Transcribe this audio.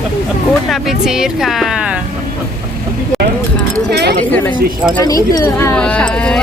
Guten Appetit ค่ะ อันนี้คืออะไร อันนี้คือเฉาก๊วย